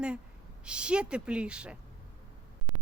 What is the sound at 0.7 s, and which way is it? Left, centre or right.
Speech, centre.